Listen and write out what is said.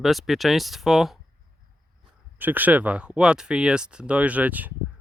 Bezpieczeństwo przy krzewach. Łatwiej jest dojrzeć.